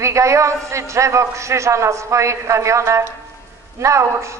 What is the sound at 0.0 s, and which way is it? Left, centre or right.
A man's voice, right.